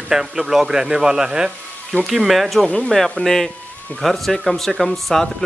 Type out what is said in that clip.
temple blog रहने वाला है, क्योंकि मैं जो हूँ मैं अपने घर से कम से कम 7